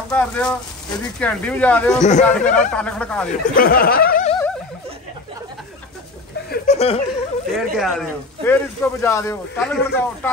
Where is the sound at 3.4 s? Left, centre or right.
Left.